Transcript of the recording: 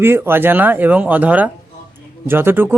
অজানা এবং অধরা। যতটুকু।